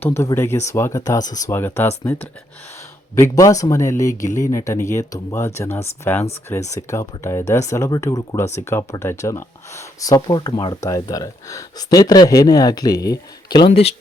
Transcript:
ಮತ್ತೊಂದು ವಿಡಿಯೋಗೆ ಸ್ವಾಗತ ಸುಸ್ವಾಗತ ಸ್ನೇಹಿತರೆ. ಬಿಗ್ ಬಾಸ್ ಮನೆಯಲ್ಲಿ ಗಿಲ್ಲಿ ನಟನಿಗೆ ತುಂಬ ಜನ ಫ್ಯಾನ್ಸ್ ಕ್ರೇಜ್ ಸಿಕ್ಕಾಪಟ್ಟೆ ಇದೆ. ಸೆಲೆಬ್ರಿಟಿಗಳು ಕೂಡ ಸಿಕ್ಕಾಪಟ್ಟೆ ಜನ ಸಪೋರ್ಟ್ ಮಾಡ್ತಾ ಇದ್ದಾರೆ. ಸ್ನೇಹಿತರೆ, ಏನೇ ಆಗಲಿ ಕೆಲವೊಂದಿಷ್ಟು.